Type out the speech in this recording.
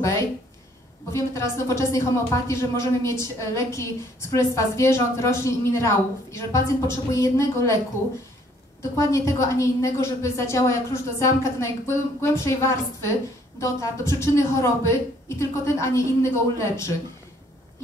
Bo wiemy teraz z nowoczesnej homeopatii, że możemy mieć leki z królestwa zwierząt, roślin i minerałów i że pacjent potrzebuje jednego leku, dokładnie tego, a nie innego, żeby zadziałał jak klucz do zamka, do najgłębszej warstwy dotarł do przyczyny choroby i tylko ten, a nie inny go uleczy.